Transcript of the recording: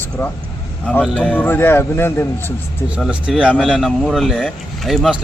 ಆಮೇಲೆ ತುಂಬ ಹೃದಯ ಅಭಿನಂದನೆ ಸಲ್ಲಿಸ್ತೀವಿ. ಸಲ್ಲಿಸ್ತೀವಿ. ಆಮೇಲೆ ನಮ್ಮೂರಲ್ಲಿ ಐಮಾಸ್.